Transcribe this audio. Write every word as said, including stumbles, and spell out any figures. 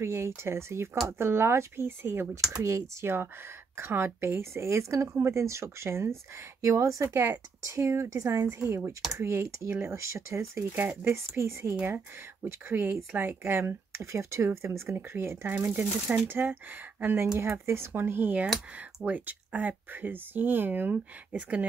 Creator. So you've got the large piece here which creates your card base. It is going to come with instructions. You also get two designs here which create your little shutters. So you get this piece here which creates like um if you have two of them, it's going to create a diamond in the center, and then you have this one here which I presume is going to